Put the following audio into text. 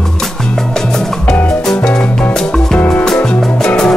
(no speech)